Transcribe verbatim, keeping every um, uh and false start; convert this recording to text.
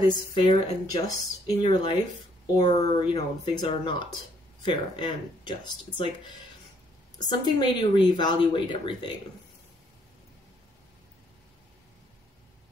Is fair and just in your life, or, you know, things that are not fair and just. It's like something made you reevaluate everything.